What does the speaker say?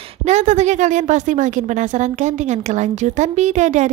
Nah, tentunya kalian pasti makin penasaran kan dengan kelanjutan Bidadari.